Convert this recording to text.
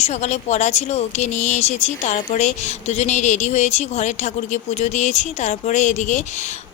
সকালে পড়া ছিল, ওকে নিয়ে এসেছি। তারপরে দুজনেই রেডি হয়েছি, ঘরের ঠাকুরকে পুজো দিয়েছি। তারপরে এদিকে।